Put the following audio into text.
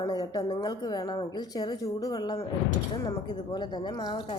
കേട്ടോ. നിങ്ങൾക്ക് വേണമെങ്കിൽ ചെറു ചൂടുവെള്ളം എടുത്തിട്ട് നമുക്കിതുപോലെ തന്നെ മാവ്.